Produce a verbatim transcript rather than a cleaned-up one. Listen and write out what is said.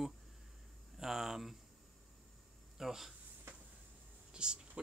Um, oh, just look.